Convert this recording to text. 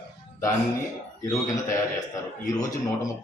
దాన్ని ఎరువు కింద తయారు చేస్తారు. ఈ రోజు 130.